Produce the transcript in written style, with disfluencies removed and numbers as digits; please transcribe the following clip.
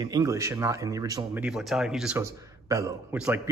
In English and not in the original medieval Italian, he just goes, bello, which like